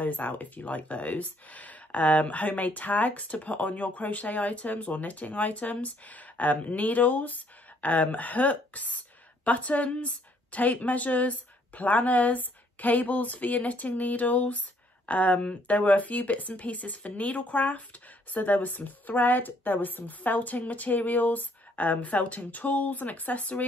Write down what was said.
Those out if you like those. Homemade tags to put on your crochet items or knitting items, needles, hooks, buttons, tape measures, planners, cables for your knitting needles. There were a few bits and pieces for needlecraft. So there was some thread, there was some felting materials, felting tools and accessories.